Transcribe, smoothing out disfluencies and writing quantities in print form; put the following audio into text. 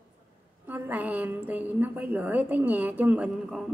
Nó làm thì nó phải gửi tới nhà cho mình, còn.